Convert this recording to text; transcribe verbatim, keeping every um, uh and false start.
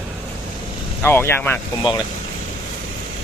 เอาออกยากมากผมบอกเลย